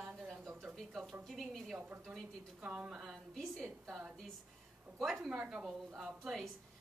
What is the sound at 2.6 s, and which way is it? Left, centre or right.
Speech, centre.